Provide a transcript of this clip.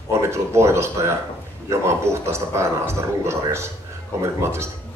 Onnittelut voitosta ja Joman puhtaasta päänahasta runkosarjassa. Kommentit matsista.